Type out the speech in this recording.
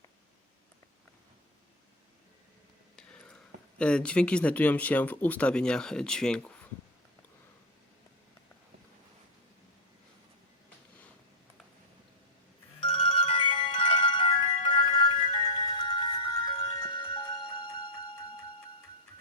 Dźwięki znajdują się w ustawieniach dźwięków.